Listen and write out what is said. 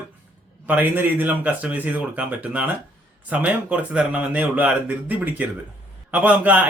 പറയുന്ന രീതിയിൽ നമുക്ക് കസ്റ്റമൈസ് ചെയ്ത് കൊടുക്കാൻ പറ്റുന്നതാണ്. സമയം കുറച്ച് തരണമെന്നേ ഉള്ളൂ, ആരും ധൃതി പിടിക്കരുത്. അപ്പോൾ നമുക്ക് ആ